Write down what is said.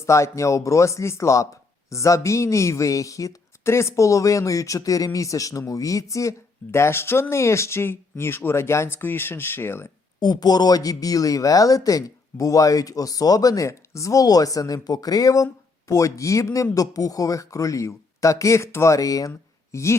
Достатня оброслість лап. Забійний вихід в 3,5-4 місячному віці дещо нижчий, ніж у радянської шиншили. У породі білий велетень бувають особини з волосяним покривом, подібним до пухових кролів. Таких тварин їх